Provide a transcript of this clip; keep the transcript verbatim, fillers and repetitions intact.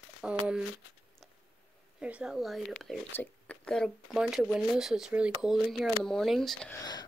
Um, there's that light up there. It's like got a bunch of windows, so it's really cold in here in the mornings.